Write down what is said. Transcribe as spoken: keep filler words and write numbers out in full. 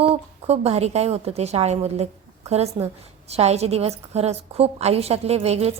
खूप खूप भारी काय होतं ते शाळेमधलं. खरंच ना, शाळेचे दिवस खरंच खूप आयुष्यातले वेगळेच.